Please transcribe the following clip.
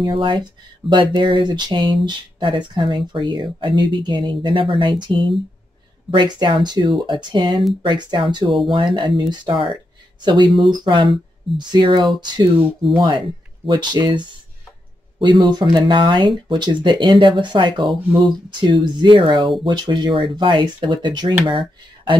Your life, but there is a change that is coming for you, a new beginning. The number 19 breaks down to a 10, breaks down to a 1, a new start. So we move from 0 to 1, which is, we move from the 9, which is the end of a cycle, move to 0, which was your advice with the dreamer, a